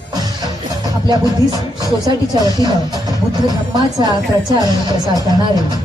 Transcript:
आपल्या बुद्धिस्ट सोसायटीच्या वतीनं बुद्ध धम्माचा प्रचार आणि प्रसार करणारे.